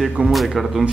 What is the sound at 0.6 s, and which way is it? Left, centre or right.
Speech, centre.